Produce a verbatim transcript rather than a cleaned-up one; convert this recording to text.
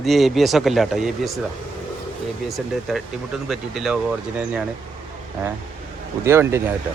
ഇത് A B S ഒക്കെ ഇല്ല കേട്ടോ. A B S ഇതാ, A B S ഉണ്ട്. തട്ടിമുട്ടൊന്നും പറ്റിയിട്ടില്ല, ഒറിജിനൽ തന്നെയാണ്. ഏഹ് പുതിയ വണ്ടി തന്നെയാണ് കേട്ടോ.